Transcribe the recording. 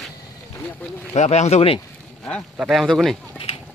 Tak payah masuk ni. Ha? Tak payah masuk ni.